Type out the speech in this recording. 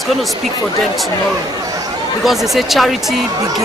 Going to speak for them tomorrow because they say charity begins.